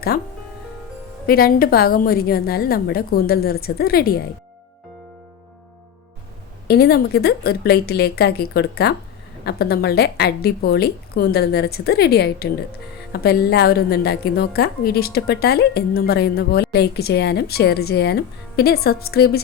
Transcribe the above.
അപ്പോൾ രണ്ട് ഭാഗം മുരിഞ്ഞു വന്നാൽ നമ്മുടെ കൂന്തൽ നിറച്ചത് റെഡിയായി. ഇനി നമുക്കിത് ഒരു പ്ലേറ്റിലേക്ക് ആക്കി കൊടുക്കാം. അപ്പം നമ്മളുടെ അടിപൊളി കൂന്തൽ നിറച്ചത് റെഡി ആയിട്ടുണ്ട്. അപ്പോൾ എല്ലാവരും ഒന്ന് ഉണ്ടാക്കി നോക്കാം. വീഡിയോ ഇഷ്ടപ്പെട്ടാൽ എന്നും പറയുന്ന പോലെ ലൈക്ക് ചെയ്യാനും ഷെയർ ചെയ്യാനും പിന്നെ സബ്സ്ക്രൈബ്.